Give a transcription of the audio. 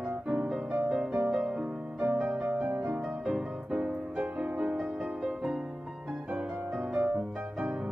(no speech)